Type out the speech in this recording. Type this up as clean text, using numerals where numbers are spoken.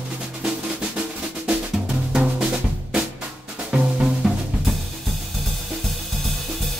(no speech)